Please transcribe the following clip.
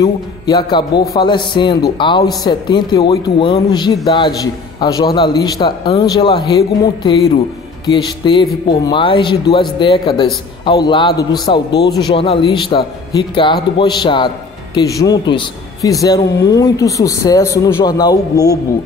E acabou falecendo aos 78 anos de idade a jornalista Ângela Rego Monteiro, que esteve por mais de duas décadas ao lado do saudoso jornalista Ricardo Boechat, que juntos fizeram muito sucesso no jornal O Globo.